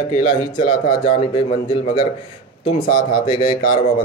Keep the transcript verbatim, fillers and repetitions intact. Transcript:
अकेला ही चला था जानिबे मंजिल, मगर तुम साथ आते गए कारवां।